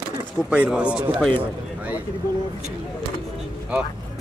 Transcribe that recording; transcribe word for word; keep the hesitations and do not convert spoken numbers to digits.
Desculpa aí, irmão. Desculpa aí, irmão. Aí. Ó.